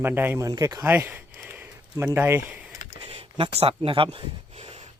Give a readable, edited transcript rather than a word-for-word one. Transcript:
บันไดเหมือนคล้ายๆ บันได นักสัตว์นะครับ